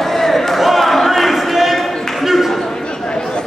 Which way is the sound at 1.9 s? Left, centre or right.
Centre.